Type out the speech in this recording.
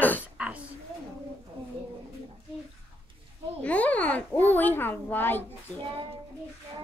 S. Mulla on U ihan vaikea.